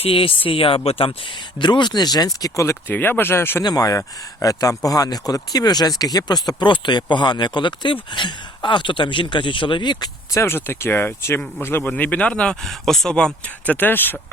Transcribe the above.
Професія або там дружний женський колектив. Я вважаю, що немає там поганих колективів женських, є просто є поганий колектив. А хто там, жінка чи чоловік, це вже таке. Чи, можливо, небінарна особа, це теж.